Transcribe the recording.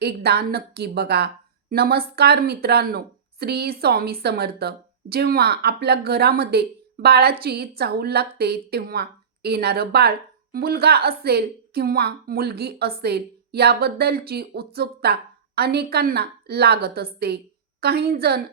एकदा नक्की बघा. नमस्कार मित्रांनो, श्री स्वामी समर्थ. जेव्हा आपल्या घरामध्ये बाळाची चाहूल लागते तेव्हा येणारं बाळ मुलगा असेल किंवा मुलगी असेल याबद्दलची उत्सुकता अनेकांना लागत असते. काही जण.